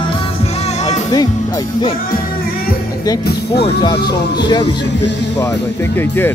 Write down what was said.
I think these Fords outsold the Chevys in 55. I think they did.